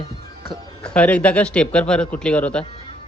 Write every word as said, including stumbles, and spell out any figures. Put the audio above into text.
ख- खर एकदा का स्टेप कर परत, कुठली कर होता.